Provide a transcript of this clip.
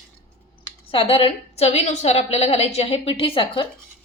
साधारण चवीनुसार आपल्याला घालायची आहे पिठी साखर.